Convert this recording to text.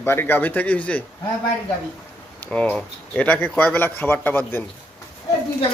বাড়ির গাভী থেকে হয়েছে? হ্যাঁ, বাড়ির গাভী। ও, এটাকে কয় বেলা খাবার টাবার দেন? এই দুই বেলা।